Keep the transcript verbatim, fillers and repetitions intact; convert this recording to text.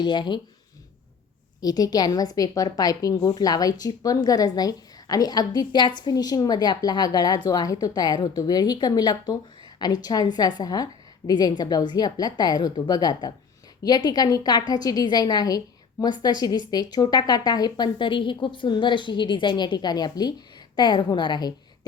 आहे. इथे canvas paper, piping गोट लावायची पण गरज नाही आणि अगदी त्याच फिनिशिंगमध्ये आपला हा गळा जो आहे तो तयार होतो. वेळही कमी लागतो आणि छानसा असा हा डिझाईनचा ब्लाऊजही आपला तयार होतो. बघा आता या ठिकाणी काठाची डिझाईन आहे, मस्त अशी दिसते. छोटा काटा आहे पण तरीही खूप सुंदर अशी ही डिझाईन या ठिकाणी आपली तयार होणार आहे.